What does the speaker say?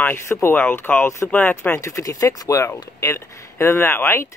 My super world called Super X-Man 256 World. Isn't that right?